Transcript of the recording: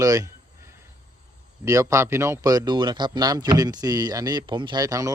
เลย เดี๋ยวพาพี่น้องเปิดดูนะครับ น้ำจุลินทรีย์อันนี้ผมใช้ทางโน้น